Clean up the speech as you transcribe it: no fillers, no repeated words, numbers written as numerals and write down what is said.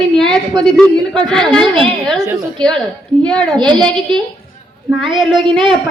ನ್ಯಾಯಕ್ಕೆ ಬಂದಿದ್ವಿ, ನೀನು ಕಳ್ಸ. ಹಂಗಲ್ವೇ, ಹೇಳು ತುಸು ಕೇಳು. ಹೇಳ. ಎಲ್ಲಿ ಹೋಗಿದ್ದಿ? ನಾ ಎಲ್ಲಿ ಹೋಗಿನೇ ಯಪ್ಪ?